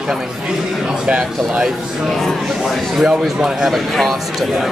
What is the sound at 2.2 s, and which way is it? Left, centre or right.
Speech, centre.